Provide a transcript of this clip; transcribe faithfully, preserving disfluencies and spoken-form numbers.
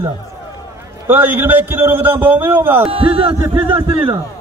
Va yigirma ikki urug'idan bormi yo'qmi? Tezlashtir, tezlashtiringlar.